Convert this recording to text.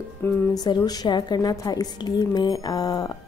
ज़रूर शेयर करना था, इसलिए मैं।